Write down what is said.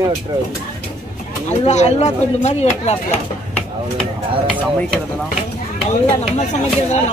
அல்வா அல்வா துண்டு மாதிரி வெட்டுறாப்புல. சமைக்கிறதெல்லாம் நல்லா நம்ம சமைக்கிறதெல்லாம்.